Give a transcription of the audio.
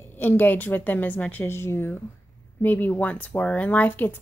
engaged with them as much as you maybe once were, and life gets